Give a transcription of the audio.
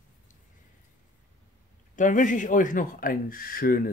Dann wünsche ich euch noch ein schönes